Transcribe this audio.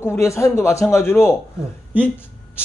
우리의 삶도 마찬가지로 이.